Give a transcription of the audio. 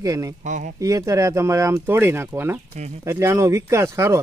કે નહીં, એ અત્યારે આ તમારે આમ તોડી નાખવાના, એટલે આનો વિકાસ સારો.